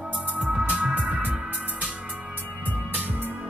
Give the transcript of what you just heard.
(no speech)